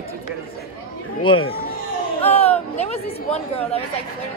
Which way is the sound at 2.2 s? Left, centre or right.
Left.